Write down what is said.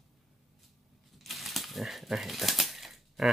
Aheta.